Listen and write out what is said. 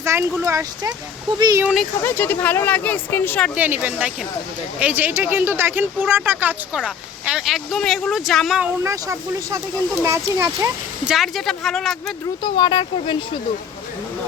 ডিজাইনগুলো আসছে খুবই ইউনিক হবে। যদি ভালো লাগে স্ক্রিনশট দিয়ে নেবেন। দেখেন এই যে এটা কিন্তু দেখেন পুরাটা কাজ করা একদম, এগুলো জামা ওড়না সবগুলোর সাথে কিন্তু ম্যাচিং আছে। যার যেটা ভালো লাগবে দ্রুত অর্ডার করবেন শুধু।